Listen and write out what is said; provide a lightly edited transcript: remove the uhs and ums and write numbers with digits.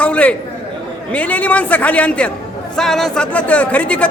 लावले, मेलेली माणसं खाली आणतात. 6ला 7ला खरेदी.